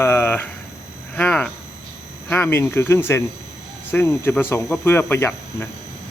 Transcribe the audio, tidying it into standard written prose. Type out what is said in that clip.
5 มิลคือครึ่งเซน ซึ่งจุดประสงค์ก็เพื่อประหยัดนะ